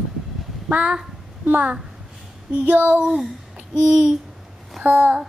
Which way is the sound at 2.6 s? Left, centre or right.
Right.